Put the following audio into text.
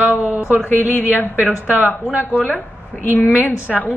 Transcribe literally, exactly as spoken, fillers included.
Jorge y Lidia, pero estaba una cola inmensa, un